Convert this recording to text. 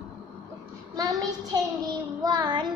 Mommy's 21.